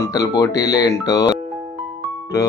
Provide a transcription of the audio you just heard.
వంటల పోటీలు ఏంటో.